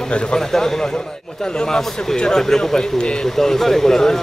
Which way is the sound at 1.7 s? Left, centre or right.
Centre.